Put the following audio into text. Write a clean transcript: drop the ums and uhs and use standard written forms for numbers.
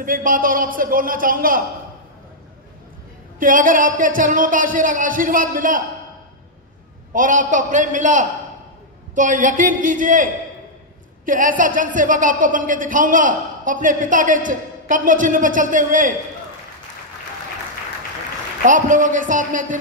एक बात और आपसे बोलना चाहूंगा कि अगर आपके चरणों का आशीर्वाद मिला और आपका प्रेम मिला तो यकीन कीजिए कि ऐसा जनसेवक आपको बन के दिखाऊंगा, अपने पिता के कदमों चिन्ह पर चलते हुए आप लोगों के साथ मैं दिन।